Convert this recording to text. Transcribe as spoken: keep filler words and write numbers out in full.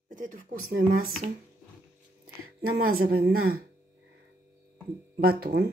Вот эту вкусную массу намазываем на батон.